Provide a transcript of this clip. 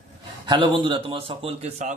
Hello বন্ধুরা, তোমার সকলকে স্বাগত।